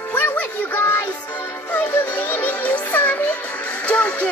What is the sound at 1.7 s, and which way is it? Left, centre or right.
Music, left.